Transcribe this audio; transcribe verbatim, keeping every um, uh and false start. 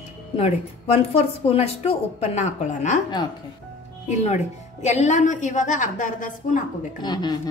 ನೋಡಿ, one four spoon ಅಷ್ಟು ಉಪ್ಪನ್ನ ಹಾಕೊಳ್ಳೋಣ. ಓಕೆ. ಇಲ್ಲಿ ನೋಡಿ, ಎಲ್ಲಾನು ಇವಾಗ ಅರ್ಧ ಅರ್ಧ ಸ್ಪೂನ್ ಹಾಕೋಬೇಕು.